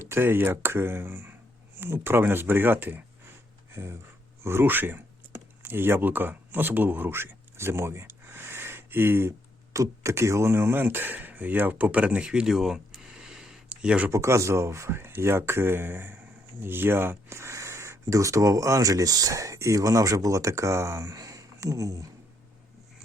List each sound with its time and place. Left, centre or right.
0.1 s speech: right
3.7 s a sound: right
4.4 s speech: right
9.7 s speech: right; by 13.5 s centre
13.7 s a sound: centre
14.1 s speech: right